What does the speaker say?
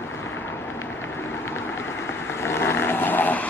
(no speech)